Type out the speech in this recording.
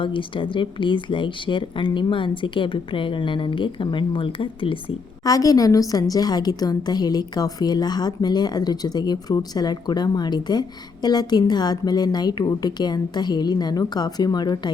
ಇಷ್ಟ ಆದರೆ please like, share and ನಿಮ್ಮ ಅನಿಸಿಕೆ ಅಭಿಪ್ರಾಯಗಳನ್ನ ನನಗೆ ಕಮೆಂಟ್ ಮೂಲಕ ತಿಳಿಸಿ. ಹಾಗೆ ನಾನು ಸಂಜೆ ಆಗಿತ್ತು ಅಂತ ಹೇಳಿ ಕಾಫಿ ಎಲ್ಲ ಆದಮೇಲೆ ಅದ್ರ ಜೊತೆಗೆ ಫ್ರೂಟ್ ಸಲಾಡ್ ಕೂಡ ಮಾಡಿದ್ದೆ. ಎಲ್ಲ ತಿಂದ ಆದಮೇಲೆ ನೈಟ್ ಊಟಕ್ಕೆ ಅಂತ ಹೇಳಿ ನಾನು ಕಾಫಿ ಮಾಡೋ ಟೈಮ್.